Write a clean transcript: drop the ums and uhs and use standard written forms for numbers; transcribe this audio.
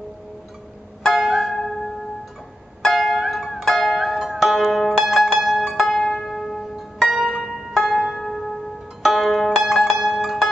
(no speech)